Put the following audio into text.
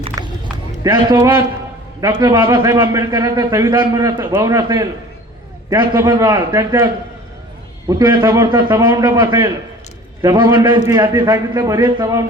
त्यासोबत डॉक्टर बाबासाहेब आंबेडकरांचं संविधान भवन असेल, त्यासोबत त्यांच्या पुतळ्यासमोरचा सभामंडप असेल, सभामंडपाची यादी सांगितलं, बरेच सभा.